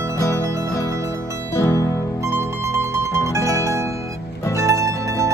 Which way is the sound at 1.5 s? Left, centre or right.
Left.